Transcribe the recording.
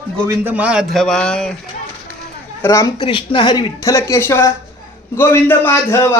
Govind Madhava, Ramakrishna Hari Vitthal Keshava Govind Madhava.